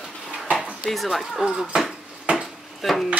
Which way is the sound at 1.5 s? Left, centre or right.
Centre.